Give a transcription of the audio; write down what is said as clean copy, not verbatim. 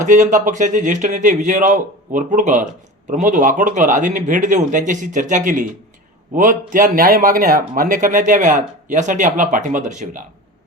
भारतीय जनता पक्षाचे ज्येष्ठ नेते विजयराव वरपुडकर, प्रमोद वाकोडकर आदींनी भेट देऊन त्यांच्याशी चर्चा केली व त्या न्याय मागण्या मान्य करण्यात याव्यात यासाठी आपला पाठिंबा दर्शविला.